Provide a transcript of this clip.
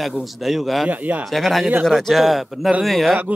Agung Sedayu kan? Iya. Saya kan hanya dengar aja. Benar nih ya.